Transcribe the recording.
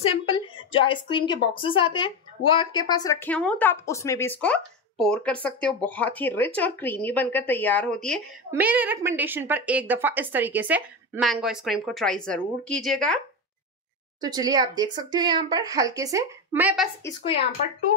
Simple जो ice cream के boxes आते हैं वो आपके पास रखे हों तो आप उसमें भी इसको पोर कर सकते हो। बहुत ही रिच और क्रीमी बनकर तैयार होती है। मेरे रिकमेंडेशन पर एक दफा इस तरीके से mango ice cream को ट्राई जरूर कीजिएगा। तो चलिए आप देख सकते हो यहाँ पर हल्के से मैं बस इसको यहाँ पर 2